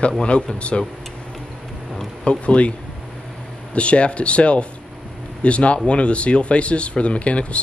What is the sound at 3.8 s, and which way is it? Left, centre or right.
Speech, left.